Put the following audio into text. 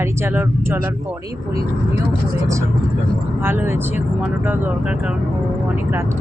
গাড়ি চলার পরেই পরি ঘুমিয়েও পড়েছে। ভালো হয়েছে, ঘুমানোটাও দরকার, কারণ ও অনেক রাত।